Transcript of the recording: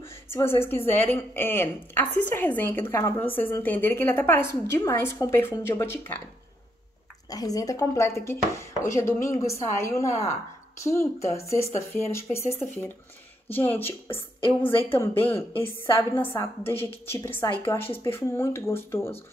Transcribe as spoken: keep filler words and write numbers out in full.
Se vocês quiserem, é, assista a resenha aqui do canal pra vocês entenderem que ele até parece demais com o perfume de O Boticário. A resenha tá completa aqui. Hoje é domingo, saiu na quinta, sexta-feira, acho que foi sexta-feira. Gente, eu usei também esse Sabrina Sato da Jequiti pra sair, que eu acho esse perfume muito gostoso.